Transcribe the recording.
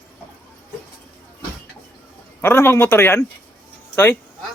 Marunong magmotor yan? Toy?